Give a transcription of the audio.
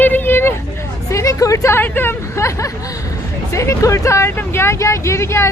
Geri geri. Seni kurtardım. Seni kurtardım. Gel gel, geri gel.